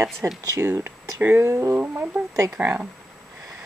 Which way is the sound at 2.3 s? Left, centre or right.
Right.